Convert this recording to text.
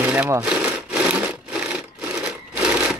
Hina mo.